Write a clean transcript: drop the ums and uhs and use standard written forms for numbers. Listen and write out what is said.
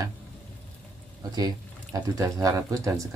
Oke, tadi udah saya rebus dan sekarang.